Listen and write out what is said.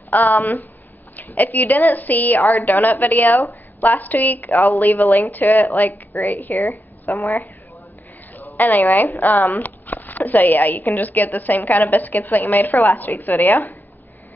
If you didn't see our donut video last week, I'll leave a link to it, like, right here somewhere. Anyway, so yeah, you can just get the same kind of biscuits that you made for last week's video.